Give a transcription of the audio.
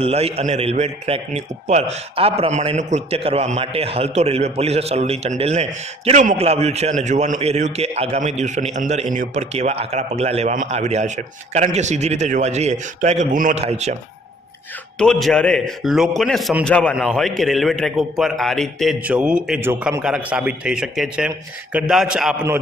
લઈ અને રેલવે ટ્રેકની ઉપર આ પ્રમાણેનું કૃત્ય કરવા માટે હાલ તો રેલવે પોલીસે સલોની ટંડેલને તેડું મોકલાવ્યું છે અને જોવાનું એ રહ્યું કે આગામી દિવસોની અંદર એની ઉપર કેવા આકરા પગલાં લેવામાં આવી રહ્યા છે. કારણ કે સીધી રીતે જોવા જઈએ તો એક ગુનો થાય છે. તો જ્યારે લોકોને સમજાવવાના હોય કે રેલવે ટ્રેક ઉપર આ રીતે જવું એ જોખમકારક સાબિત થઈ શકે છે, કદાચ આપનો